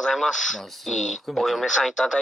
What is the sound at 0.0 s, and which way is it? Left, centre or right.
Speech, centre.